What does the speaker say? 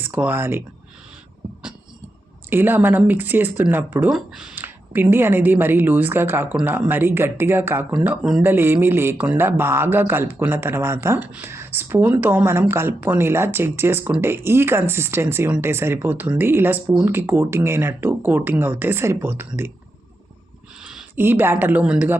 చేసుకోవాలి. ఇలా మనం మిక్స్ చేస్తున్నప్పుడు పిండి అనేది మరీ లూజ్గా కాకుండా మరీ గట్టిగా కాకుండా ఉండలేమీ లేకుండా బాగా కలుపుకున్న తర్వాత స్పూన్తో మనం కలుపుకొని ఇలా చెక్ చేసుకుంటే ఈ కన్సిస్టెన్సీ ఉంటే సరిపోతుంది. ఇలా స్పూన్కి కోటింగ్ అయినట్టు కోటింగ్ అవుతే సరిపోతుంది. ఈ బ్యాటర్లో ముందుగా